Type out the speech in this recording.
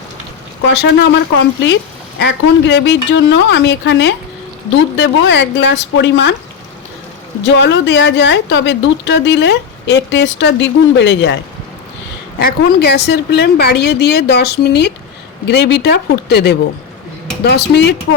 কষানো আমার কমপ্লিট। এখন গ্রেভির জন্য আমি এখানে দুধ দেব 1 গ্লাস পরিমাণ। জলও দেয়া যায়, তবে দুধটা দিলে এর টেস্টটা দ্বিগুণ বেড়ে যায়। এখন গ্যাসের ফ্লেম বাড়িয়ে দিয়ে 10 মিনিট গ্রেভিটা ফুটতে দেব। 10 মিনিট।